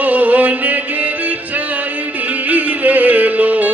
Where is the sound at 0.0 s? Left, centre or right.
Right.